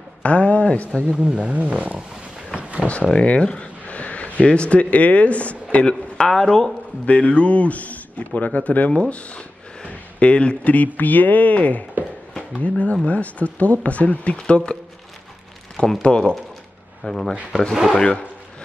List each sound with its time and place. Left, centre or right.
0.2 s a sound: left
1.1 s speech: centre
2.5 s a sound: right
2.9 s speech: left
7.1 s speech: left
14.3 s speech: centre
15.7 s a sound: centre
16.0 s speech: centre
17.0 s speech: centre
17.9 s speech: centre